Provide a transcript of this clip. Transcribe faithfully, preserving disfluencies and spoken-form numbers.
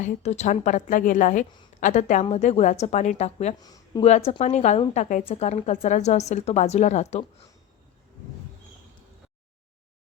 आहे तो छान परतला गेला आहे. आता त्यामध्ये गुळाचं पाणी टाकूया. गुळाचं पाणी गाळून टाकायचं, कारण कचरा जो असेल तो बाजूला राहतो.